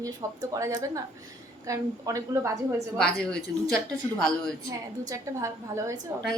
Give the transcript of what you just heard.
সব তো করা যাবে না, কারণ অনেকগুলো বাজে হয়েছে। বাজে হয়েছে, দু চারটে শুধু ভালো হয়েছে। হ্যাঁ, দু চারটে ভালো হয়েছে। ওটাই।